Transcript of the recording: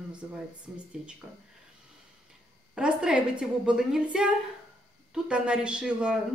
Называется местечко. Расстраивать его было нельзя. Тут она решила,